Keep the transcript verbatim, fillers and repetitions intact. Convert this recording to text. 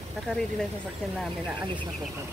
Naka-ready na yung sasakyan namin. Aalis na po kami.